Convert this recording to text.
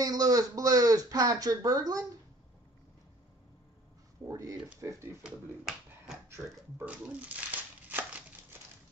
St. Louis Blues, Patrik Berglund. 48 of 50 for the Blues, Patrick Berglund.